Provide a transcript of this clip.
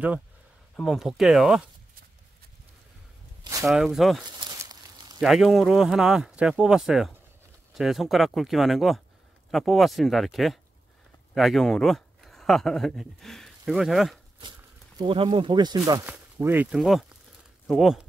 좀 한번 볼게요. 자, 여기서 약용으로 하나 제가 뽑았어요. 제 손가락 굵기만 한 거 하나 뽑았습니다. 이렇게 약용으로. 이거 제가 이걸 한번 보겠습니다. 위에 있던 거 요거.